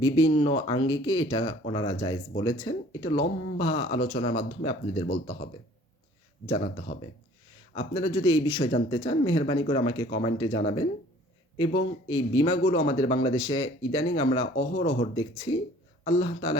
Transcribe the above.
বিভিন্ন আঙ্গিকে এটা ওনারা জায়েজ বলেছেন। এটা লম্বা আলোচনার মাধ্যমে আপনাদের বলতে হবে, জানাতে হবে। আপনারা যদি এই বিষয়ে জানতে চান, মেহরবানি করে আমাকে কমেন্টে জানাবেন। এবং এই বিমাগুলো আমাদের বাংলাদেশে ইদানিং আমরা অহরহ দেখছি। আল্লাহ তাআলা।